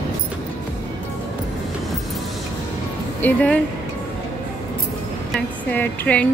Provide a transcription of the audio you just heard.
इधर है, ट्रेंड।